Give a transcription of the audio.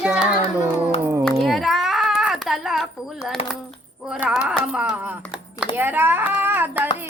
తీయరా తలపులను ఓ రామా, తీయరా దరి.